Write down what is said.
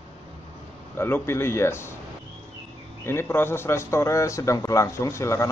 Lalu pilih yes. Ini proses restore sedang berlangsung, silakan.